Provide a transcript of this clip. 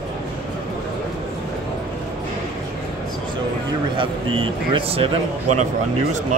So here we have the Grid 7, one of our newest models.